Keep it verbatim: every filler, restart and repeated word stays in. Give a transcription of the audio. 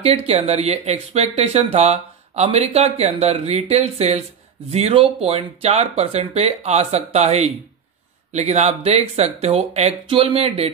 Market के अंदर ये एक्सपेक्टेशन था अमेरिका के अंदर retail sales zero point चार परसेंट पे आ सकता है, लेकिन आप देख सकते हो एक्चुअल में डेटा।